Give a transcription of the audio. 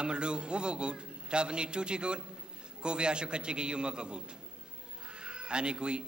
ᐊᒻᒪᓗ ᐅᕙᒍᑦ ᑖᕙᓂ ᑑᑎᒍᑦ ᖁᕕᐊᓱᖃᑎᒋᔪᒪᕙᕗᑦ. ᐊᓂᒍᐃ.